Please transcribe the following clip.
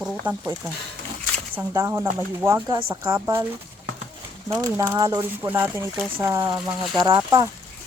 Kurutan po ito. Isang dahon na mahiwaga sa kabal. No, hinahalo rin po natin ito sa mga garapa.